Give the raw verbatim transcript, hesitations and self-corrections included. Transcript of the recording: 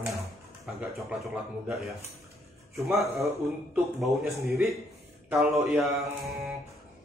Agak coklat-coklat muda ya. Cuma uh, untuk baunya sendiri, kalau yang